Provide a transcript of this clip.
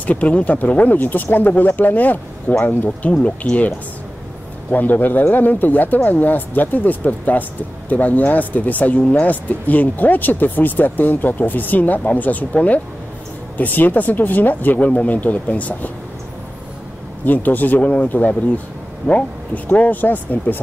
Que preguntan, pero bueno, ¿y entonces cuándo voy a planear? Cuando tú lo quieras. Cuando verdaderamente ya te bañaste, ya te despertaste, te bañaste, desayunaste y en coche te fuiste atento a tu oficina, vamos a suponer, te sientas en tu oficina, llegó el momento de pensar. Y entonces llegó el momento de abrir, ¿no?, tus cosas, empezar.